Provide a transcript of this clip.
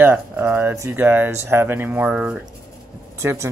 Yeah, if you guys have any more tips and